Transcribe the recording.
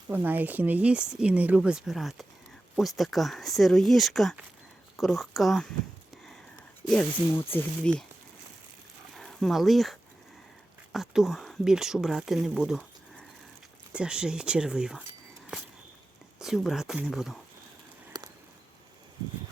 Вона їх і не їсть, і не любить збирати. Ось така сироїжка, крохка. Я візьму цих дві малих, а ту більшу брати не буду. Ця ще й червива. Цю брати не буду.